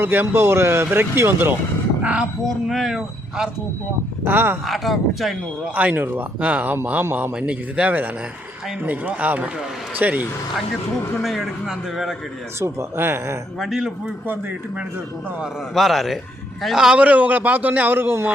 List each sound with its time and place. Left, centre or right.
0.0 s a man's voice: right
2.6 s speech: centre
4.2 s a man's voice: right
4.6 s speech: centre
5.7 s a man's voice: right
7.0 s a man's voice: right
7.3 s a man's voice: centre
11.2 s speech: centre
12.5 s a man's voice: right
13.6 s speech: centre
15.7 s a man's voice: centre; by 18.3 s right